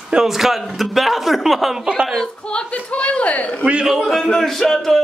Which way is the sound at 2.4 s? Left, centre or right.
Left.